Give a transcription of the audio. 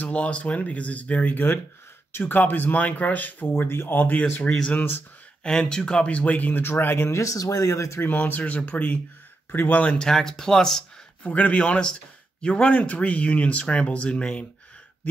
Of Lost Wind because it's very good. 2 copies of Mind Crush for the obvious reasons, and 2 copies Waking the Dragon. Just as way the other 3 monsters are pretty well intact. Plus, if we're going to be honest, you're running 3 Union Scrambles in main.